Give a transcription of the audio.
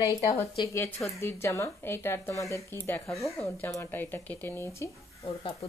এইটা হচ্ছে গিয়ে ছদ্দির জামা, এইটা আর তোমাদের কি দেখাবো, ওর জামাটা এটা কেটে নিয়েছি, ওর কাপড়।